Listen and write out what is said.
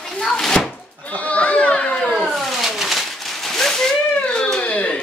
Yay!